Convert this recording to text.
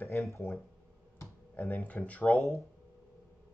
The endpoint, and then Control.